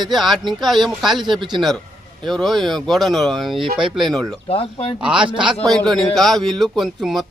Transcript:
అయితే వాటిని ఇంకా ఏమో ఖాళీ చేపించినారు ఎవరు గోడౌన్ ఈ పైప్ లైన్ వాళ్ళు. ఆ స్టాక్ పాయింట్లో ఇంకా వీళ్ళు కొంచెం.